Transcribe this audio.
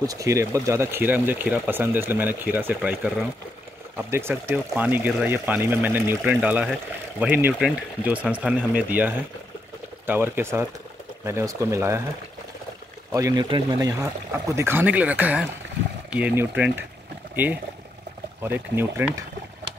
कुछ खीरे, बहुत ज़्यादा खीरा है, मुझे खीरा पसंद है इसलिए मैंने खीरा से ट्राई कर रहा हूँ। आप देख सकते हो पानी गिर रही है, पानी में मैंने न्यूट्रिएंट डाला है, वही न्यूट्रिएंट जो संस्था ने हमें दिया है, टावर के साथ मैंने उसको मिलाया है। और ये न्यूट्रिएंट मैंने यहाँ आपको दिखाने के लिए रखा है कि ये न्यूट्रिएंट ए और एक न्यूट्रिएंट।